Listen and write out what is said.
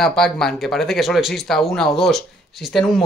Pac-Man, que parece que solo exista una o dos, existen un